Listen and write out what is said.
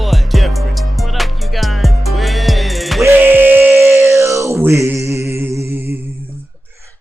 Different. What up, you guys? Well.